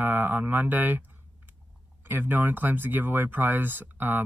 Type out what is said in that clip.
on Monday. If no one claims the giveaway prize